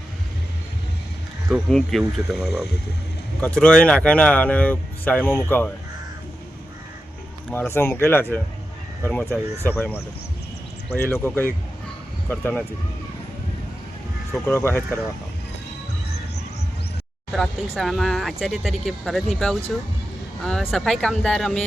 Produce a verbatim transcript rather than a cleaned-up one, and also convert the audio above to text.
તો હું કેવું છે તમારા બાબતે? કચરો એ નાખે ના અને સાઈડમાં મુકાવે. માણસો મૂકેલા છે કર્મચારીઓ સફાઈ માટે, પણ એ લોકો કંઈ કરતા નથી. છોકરો પાસે જ કરવા. પ્રાથમિક શાળામાં આચાર્ય તરીકે ફરજ નિભાવું છું. અ, સફાઈ કામદાર અમે.